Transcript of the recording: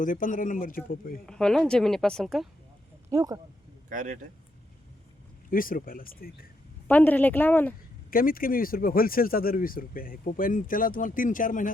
ते 15 नंबरची पपई. हो ना, जमिनीपासून का? घेऊ का? काय रेट आहे? 20 रुपयाला असते एक. 15ला एक लावा ना. कमीत कमी 20 रुपये, होलसेलचा दर 20 रुपये आहे पपई आणि त्याला तुम्हाला 3-4 महिन्यात.